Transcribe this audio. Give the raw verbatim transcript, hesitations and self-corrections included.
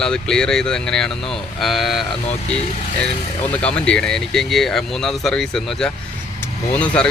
അത് ക്ലിയർ ചെയ്തത് എങ്ങനെയാണെന്നോ ആ, നോക്കി എൻ- ഒന്ന് കമൻറ്റ് ചെയ്യണേ. എനിക്കെങ്കിൽ മൂന്നാമത് സർവീസ് എന്ന് വെച്ചാൽ മൂന്ന് സർവീസ്.